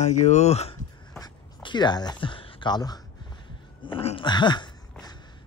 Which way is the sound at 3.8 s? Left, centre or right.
Centre.